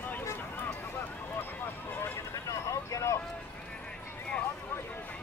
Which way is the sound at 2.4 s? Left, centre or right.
Left.